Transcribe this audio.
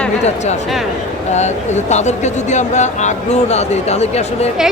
মেটাচ্ছে আসলে। তাদেরকে যদি আমরা আগ্রহ না দিই তাহলে কি আসলে?